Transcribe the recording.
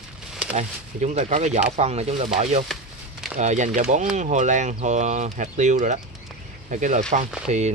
Đây thì chúng ta có cái giỏ phân này chúng ta bỏ vô, dành cho bón hoa lan, hoa hạt tiêu rồi đó. Thì cái loại phân thì.